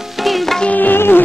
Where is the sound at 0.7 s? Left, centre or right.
Left.